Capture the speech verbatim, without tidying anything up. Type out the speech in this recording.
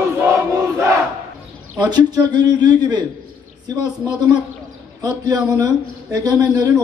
Açıkça görüldüğü gibi Sivas Madımak katliamını egemenlerin